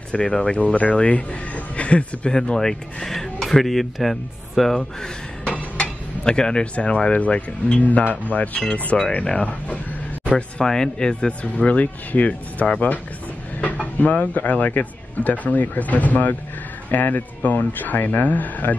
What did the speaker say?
Today though, like literally, it's been like pretty intense, so I can understand why there's like not much in the store right now. First find is this really cute Starbucks mug. I like it. It's definitely a Christmas mug, and it's bone china.